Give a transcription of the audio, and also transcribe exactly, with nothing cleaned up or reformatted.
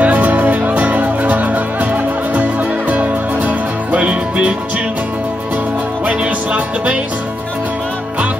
Well, you big tune, when you slap the bass, I